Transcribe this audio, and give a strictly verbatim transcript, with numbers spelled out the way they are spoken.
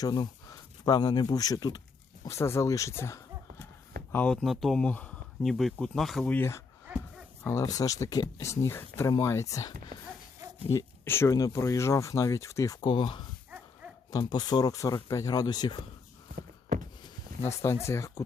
Що, ну, впевнений був, що тут все залишиться. А от на тому ніби й кут нахилу є, але все ж таки сніг тримається. І щойно проїжджав, навіть в тих, в кого там по сорок-сорок п'ять градусів на станціях.